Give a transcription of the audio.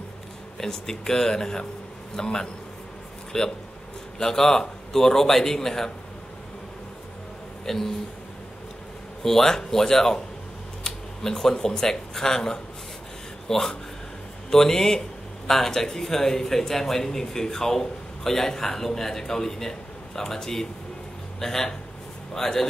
เป็นสติกเกอร์นะครับ น้ำมัน เคลือบ แล้วก็ตัว rope binding นะครับ เป็น หัวจะออก เหมือนคนผมแสกข้างเนาะ หัว ตัวนี้ต่างจากที่เคยแจ้งไว้นิดนึงคือเขาย้ายฐานโรงงานจากเกาหลีเนี่ยกลับมาจีน นะฮะ อาจจะ